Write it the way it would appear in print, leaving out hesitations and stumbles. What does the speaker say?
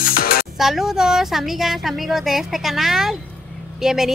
Saludos, amigas, amigos de este canal. Bienvenidos.